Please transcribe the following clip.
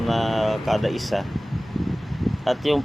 Na kada isa. At yung